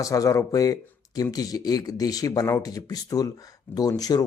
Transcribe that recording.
50,000 रुपये किमतीची एक देशी बनावटीची पिस्तूल, 200.